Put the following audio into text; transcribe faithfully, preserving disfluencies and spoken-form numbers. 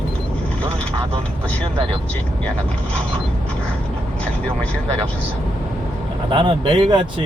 너는 아, 넌 또 쉬는 날이 없지? 미안하다. 잔디 형은 쉬는 날이 없었어. 아, 나는 매일같이.